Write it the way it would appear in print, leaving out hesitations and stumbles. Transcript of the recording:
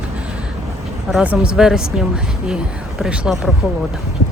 Разом з вереснем і прийшла прохолода.